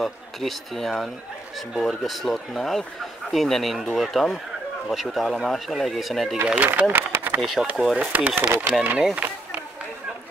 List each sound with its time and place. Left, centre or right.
0.0 s speech: centre
6.4 s speech: centre
7.1 s a sound: right
7.7 s speech: centre
8.0 s speech: right